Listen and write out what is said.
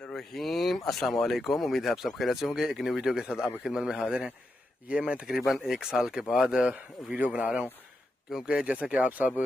रहीम अस्सलाम वालेकुम। उम्मीद है आप सब खैरियत से होंगे। एक न्यू वीडियो के साथ आपकी खिदमत में हाजिर हैं। ये मैं तकरीबन एक साल के बाद वीडियो बना रहा हूँ, क्योंकि जैसा कि आप सब।